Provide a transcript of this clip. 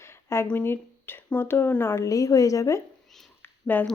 1 minute মতো নাড়লেই হয়ে যাবে। ব্যাস।